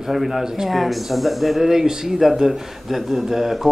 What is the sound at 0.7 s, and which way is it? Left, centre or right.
Speech, centre.